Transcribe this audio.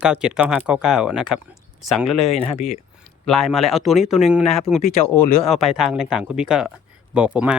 979599นะครับสั่งเลยนะครับพี่ไลน์มาเลยเอาตัวนี้ตัวหนึ่งนะครับคุณพี่จะโอนหรือเอาไปทางต่างๆคุณพี่ก็บอกผมมา